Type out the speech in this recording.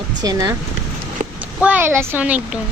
হচ্ছে না। কয়েল আছে অনেক।